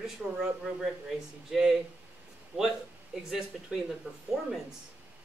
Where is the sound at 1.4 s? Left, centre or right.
Centre.